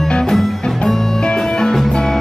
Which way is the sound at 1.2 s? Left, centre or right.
Centre.